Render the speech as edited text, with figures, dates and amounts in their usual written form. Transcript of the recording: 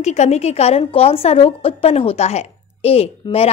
की कमी के कारण कौन सा रोग उत्पन्न होता है? ए.